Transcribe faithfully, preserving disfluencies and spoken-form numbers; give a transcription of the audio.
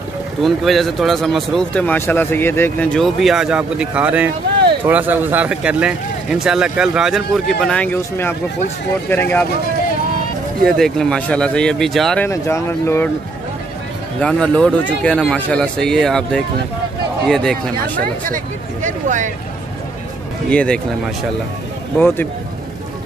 तो उनकी वजह से थोड़ा सा मसरूफ़ थे माशाल्लाह से। ये देख लें, जो भी आज आपको दिखा रहे हैं थोड़ा सा गुजारा कर लें, इंशाल्लाह कल राजनपुर की बनाएंगे, उसमें आपको फुल सपोर्ट करेंगे आप। ये देख लें माशाल्लाह से, ये अभी जा रहे हैं ना, जानवर लोड जानवर लोड हो चुके हैं ना माशाल्लाह से। ये आप देख लें, ये देख लें माशाल्लाह से, ये देख लें माशाल्लाह, बहुत ही।